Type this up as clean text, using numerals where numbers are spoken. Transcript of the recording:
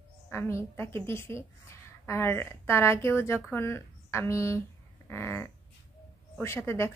আমি তাকে দিছি। আর তার আগেও যখন আমি ওর সাথে দেখা।